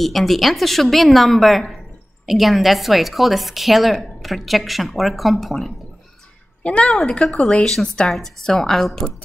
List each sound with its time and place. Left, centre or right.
0.0 s a woman's voice: centre
6.6 s a woman's voice: left
6.9 s a woman's voice: centre